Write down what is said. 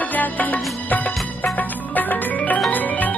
রাগিনী।